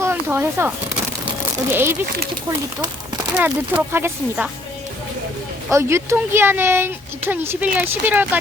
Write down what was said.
더 해서 여기 ABC 초콜릿도 하나 넣도록 하겠습니다. 유통기한은 2021년 11월까지.